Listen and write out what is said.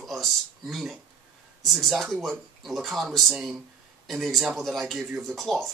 Us meaning. This is exactly what Lacan was saying in the example that I gave you of the cloth.